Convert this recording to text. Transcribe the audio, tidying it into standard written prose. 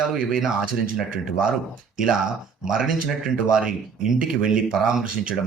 ఏవైనా ఆచరించినటువంటి వారు ఇలా మరణించినటువంటి వారి ఇంటికి వెళ్ళి పరామర్శించడం.